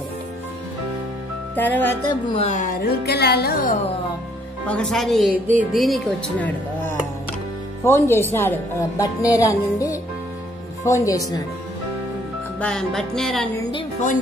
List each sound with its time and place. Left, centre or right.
1.5 s speech: centre
2.0 s speech: left
4.6 s speech: centre
12.5 s speech: centre